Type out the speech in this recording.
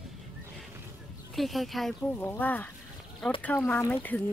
ที่ใครๆพูดบอกว่า รถเข้ามาไม่ถึง